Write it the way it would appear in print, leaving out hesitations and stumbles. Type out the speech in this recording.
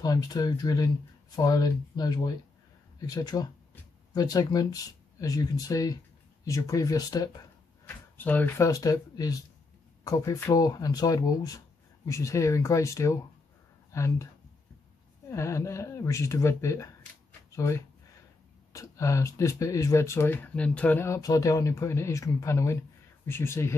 Times 2, drilling, filing, nose weight, etc. Red segments, as you can see, is your previous step. So first step is cockpit floor and sidewalls, which is here in grey steel, and which is the red bit, sorry. This bit is red, sorry, and then turn it upside down and putting the instrument panel in, which you see here.